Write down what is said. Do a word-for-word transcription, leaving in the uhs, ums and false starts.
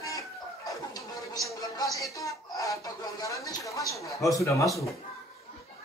Untuk dua ribu sembilan belas itu uh, pagu anggarannya sudah masuk, Pak? Oh, sudah masuk.